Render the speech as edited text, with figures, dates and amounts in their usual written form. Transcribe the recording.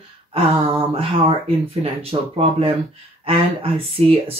are in financial problem, and I see.